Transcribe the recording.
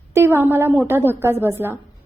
तेव्हा मला मोठा धक्काच बसला.